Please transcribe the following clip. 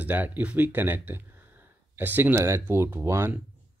That if we connect a signal at port 1